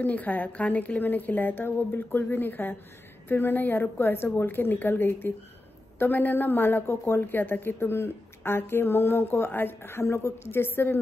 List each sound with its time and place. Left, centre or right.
0.0 s a woman's voice: left